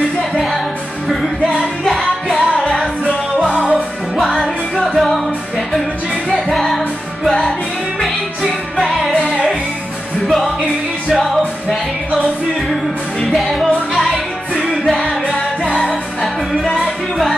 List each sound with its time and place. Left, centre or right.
0.3 s music: centre
1.9 s music: centre
6.3 s music: centre
8.7 s music: centre
9.2 s music: left
10.2 s music: centre
11.7 s music: centre
15.2 s music: left
15.8 s music: centre